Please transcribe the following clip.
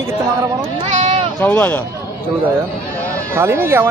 कितने मांग रहा? 14,000। 14,000। खाली में क्या?